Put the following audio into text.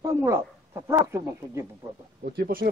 Πάμε όλα. Θα πράξουμε τον κήπο πρώτα. Ο κήπος είναι.